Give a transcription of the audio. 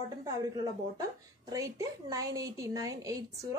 Cotton ഫാബ്രിക്കിലുള്ള bottom. Rate 980, 980.